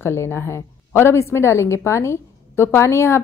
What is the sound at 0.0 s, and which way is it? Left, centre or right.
A woman's voice, left.